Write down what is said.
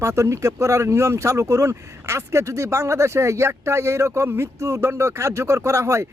পাথর নিক্ষেপ করার নিয়ম চালু করুন। আজকে যদি বাংলাদেশে একটা এইরকম মৃত্যুদণ্ড কার্যকর করা হয়,